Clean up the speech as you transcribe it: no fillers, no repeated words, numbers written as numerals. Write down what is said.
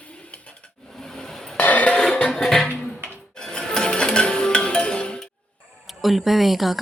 ఉల్లిపాయ వేగాక.